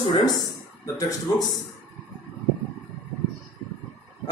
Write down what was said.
Students, the textbooks.